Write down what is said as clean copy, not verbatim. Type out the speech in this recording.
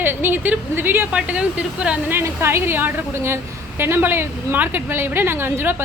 நீங்கள் இந்த வீடியோ பாட்டுக்கு திருப்பூராக இருந்ததுன்னா எனக்கு காய்கறி ஆர்டர் கொடுங்க. தென்னம்பாளையம் மார்க்கெட் விலையை விட நாங்கள் 5 ரூபா.